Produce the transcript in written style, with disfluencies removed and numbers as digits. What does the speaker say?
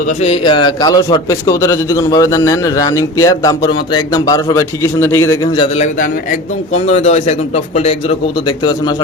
তো দর্শক, এই কালো শর্ট পেস কবুতরটা যদি কোনোভাবে দাম নেন, রানিং পেয়ার, দাম পড়বে মাত্র একদম 1200 ভাই। ঠিকই সুন্দর, ঠিকই দেখেছেন, যাদের লাগবে তার একদম কম দামে দেওয়া হয়েছে, একদম টপ কোয়ালিটি এক জোড়া কবুতর দেখতে পাচ্ছেন।